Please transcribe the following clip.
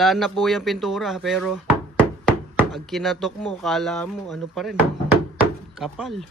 Wala na po yung pintura, pero pag kinatok mo, kala mo, ano pa rin, kapal.